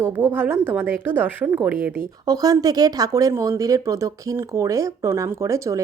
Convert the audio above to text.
তবুও ভাবলাম তোমাদের একটু দর্শন করিয়ে দিই। ওখান থেকে ঠাকুরের মন্দিরের প্রদক্ষিণ করে প্রণাম করে চলে।